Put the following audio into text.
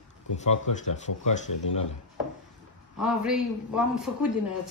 Cum fac ăștia, focaccia din alea. A, vrei, am făcut din aia.